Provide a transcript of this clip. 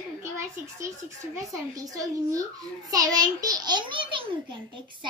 55, 60, 65, 70. So you need 70, anything you can take.